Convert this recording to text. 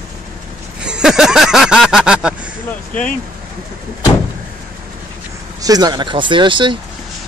Good luck, scheme. She's not going to cross there, is she?